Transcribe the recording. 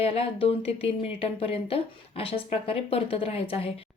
याला 2 ते 3 मिनिटांपर्यंत अशाच प्रकारे परतत राहायचं आहे.